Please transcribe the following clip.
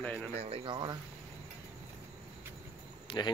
Đây nữa. Đang lấy ngó đó. Hiện.